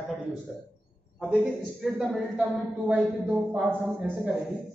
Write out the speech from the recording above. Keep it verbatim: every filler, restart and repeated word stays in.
Method use करें। अब देखिए, split the middle term में टू वाई के दो पार्ट्स हम ऐसे करेंगे।